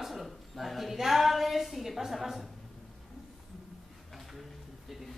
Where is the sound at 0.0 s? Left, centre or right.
Centre.